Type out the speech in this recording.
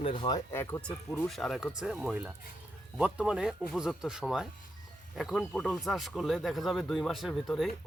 হয়, এক হচ্ছে পুরুষ আর এক হচ্ছে মহিলা। বর্তমানে উপযুক্ত সময়, এখন পটল চাষ করলে দেখা যাবে 2 মাসের ভিতরেই।